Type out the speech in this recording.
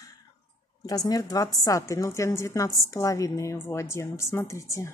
Размер 20. Ну, вот я на 19,5 его одену. Посмотрите.